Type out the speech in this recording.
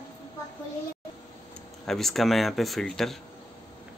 अब इसका मैं यहाँ पे फ़िल्टर।